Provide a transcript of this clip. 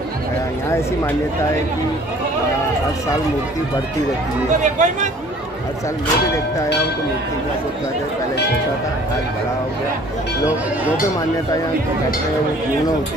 यहाँ ऐसी मान्यता है कि हर साल मूर्ति बढ़ती रहती है। हर साल मैं भी देखता आया हूँ तो मूर्ति का जो कद है पहले छोटा था, आज बड़ा हो गया। लोग जो भी मान्यता यहाँ करते हैं वो पूर्ण होती।